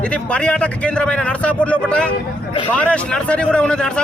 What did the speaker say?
ఇది పర్యాటక కేంద్రమైన నర్సాపూర్ లోపల ఫారెస్ట్ నర్సరీ కూడా ఉన్నది.